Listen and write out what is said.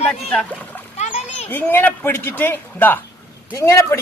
ഇങ്ങനെ പിടിച്ചിട്ട് ഇതാ ഇങ്ങനെ.